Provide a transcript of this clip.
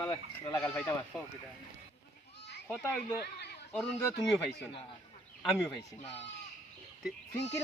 লাগাল পাইতাম আর। কথা অইলো, অরুণরে তুমিও পাইছো না, আমিও পাইছি না। তে ফিঙ্কির।